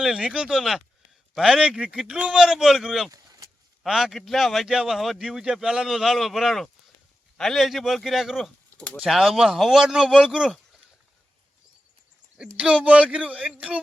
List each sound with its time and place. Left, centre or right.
0.0 s speech: centre
3.1 s vehicle: right
3.8 s speech: centre
12.4 s speech: centre